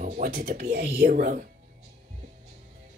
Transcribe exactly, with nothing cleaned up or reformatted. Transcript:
Wanted to be a hero.